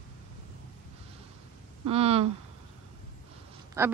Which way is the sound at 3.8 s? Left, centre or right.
Centre.